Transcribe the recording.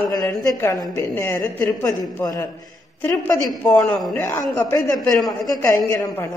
அங்கிருந்து கிளம்பி நேராக திருப்பதி போகிறார். திருப்பதி போனவுடனே அங்கே போய் இந்த பெருமாளுக்கு கைங்கரம் பண்ண.